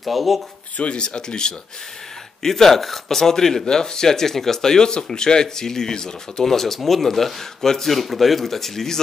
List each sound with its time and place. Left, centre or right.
0.0 s speech: centre
0.9 s speech: left
2.4 s speech: centre
6.4 s speech: centre